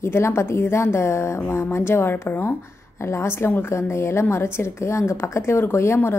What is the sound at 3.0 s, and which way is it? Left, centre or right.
A woman's voice, left.